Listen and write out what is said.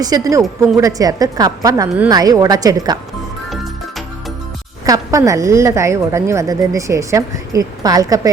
ആവശ്യത്തിന് ഉപ്പും കൂടെ ചേർത്ത് കപ്പ നന്നായി ഉടച്ചെടുക്കാം. കപ്പ നല്ലതായി ഉടഞ്ഞു വന്നതിന് ശേഷം ഈ പാൽക്കപ്പ.